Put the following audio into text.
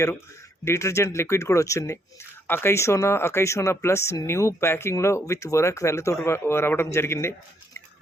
Detergent liquid కూడా వచ్చింది. అకైషోనా, అకైషోనా plus new ప్యాకింగ్లో with work వాల్యూతో రావడం జరిగింది.